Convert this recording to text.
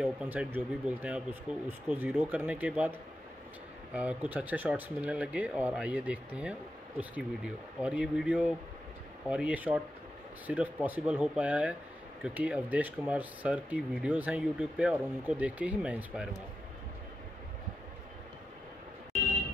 Open side जो भी बोलते हैं आप उसको ज़ीरो करने के बाद कुछ अच्छे शॉट्स मिलने लगे। और आइए देखते हैं उसकी वीडियो। और ये वीडियो और ये शॉट सिर्फ पॉसिबल हो पाया है क्योंकि अवधेश कुमार सर की वीडियोस हैं यूट्यूब पे और उनको देख के ही मैं इंस्पायर हुआ।